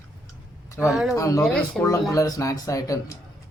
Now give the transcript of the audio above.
നോക്കി, സ്കൂളിലും പിള്ളേർ സ്നാക്സ് ആയിട്ട്.